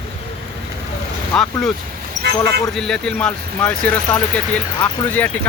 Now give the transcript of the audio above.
अकलूज, सोलापूर जिल्ह्यातील माळशिरस तालुक्यातील अकलूज या ठिकाणी.